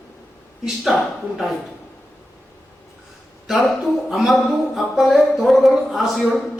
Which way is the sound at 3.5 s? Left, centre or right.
Centre.